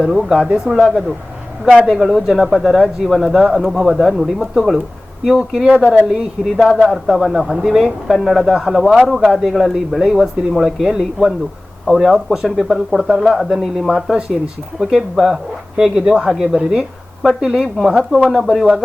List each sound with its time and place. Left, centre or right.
0.0 s speech: centre
1.6 s speech: right
2.0 s speech: centre
5.6 s speech: centre
6.7 s speech: centre